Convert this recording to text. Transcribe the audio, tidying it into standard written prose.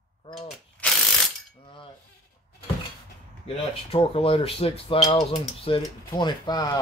Cross. All right. Get out your Torquelator 6000, set it to 25.